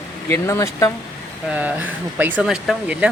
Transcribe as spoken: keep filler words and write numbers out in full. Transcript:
എണ്ണ നഷ്ടം, ആ, പൈസ നഷ്ടം, എല്ലാം.